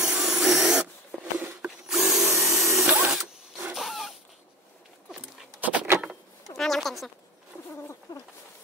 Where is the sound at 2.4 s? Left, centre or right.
Centre.